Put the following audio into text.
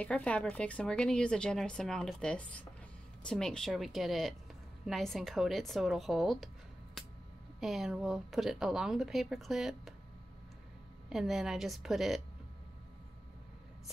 Take our Fabrifix, and we're going to use a generous amount of this to make sure we get it nice and coated so it'll hold. And we'll put it along the paper clip, and then I just put it.